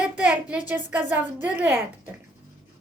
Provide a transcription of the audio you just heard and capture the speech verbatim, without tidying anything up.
Нетерпляче сказав директор.